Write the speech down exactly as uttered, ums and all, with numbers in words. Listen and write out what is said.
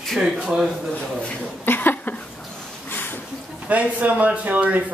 Close the door. Thanks so much, Hillary, for